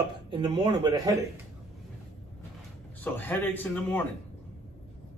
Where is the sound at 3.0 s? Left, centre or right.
Centre.